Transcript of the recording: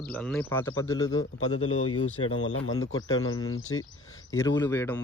అన్ని పాత పద్ధతులు యూజ్ చేయడం వల్ల మందు కొట్టడం నుంచి ఎరువులు వేయడం.